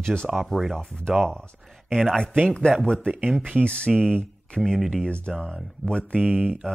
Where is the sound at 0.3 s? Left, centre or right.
Centre.